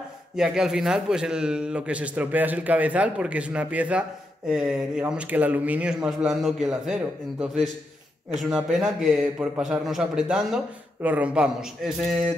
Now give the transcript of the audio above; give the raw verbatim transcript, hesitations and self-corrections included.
ya que al final pues el, lo que se estropea es el cabezal, porque es una pieza, eh, digamos que el aluminio es más blando que el acero, entonces es una pena que por pasarnos apretando lo rompamos. Ese